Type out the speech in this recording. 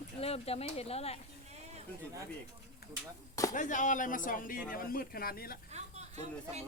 เริ่มจะไม่เห็นแล้วแหละ ขึ้นสุดไหมพี่เอก แล้วจะเอาอะไรมาส่องดีเนี่ยมันมืดขนาดนี้แล้ว ชนเลยเสมอ